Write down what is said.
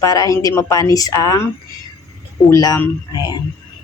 Para hindi mapanis ang ulam. Ayan.